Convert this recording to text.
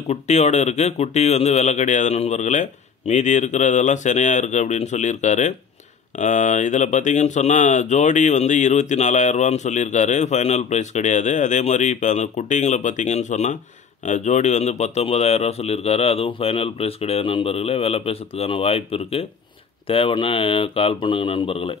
குட்டியோடு இருக்குது. குட்டி வந்து விலை கிடையாது நண்பர்களே. மீதி இருக்கிறதெல்லாம் சினையாக இருக்குது அப்படின்னு சொல்லியிருக்காரு. இதில் பார்த்தீங்கன்னு சொன்னால் ஜோடி வந்து 24,000 ரூபான்னு சொல்லியிருக்காரு. ஃபைனல் ப்ரைஸ் கிடையாது. அதே மாதிரி இப்போ அந்த குட்டிங்களை பார்த்தீங்கன்னு சொன்னால் ஜோடி வந்து 19,000 ரூபா சொல்லியிருக்காரு. அதுவும் ஃபைனல் ப்ரைஸ் கிடையாது நண்பர்களே. விலை பேசுறதுக்கான வாய்ப்பு இருக்குது. தேவைன்னா கால் பண்ணுங்கள் நண்பர்களே.